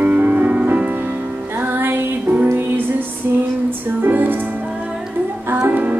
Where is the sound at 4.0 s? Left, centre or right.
Right.